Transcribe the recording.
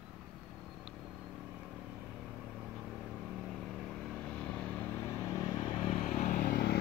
(no speech)